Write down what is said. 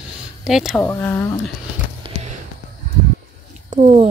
Tej thaum kuj.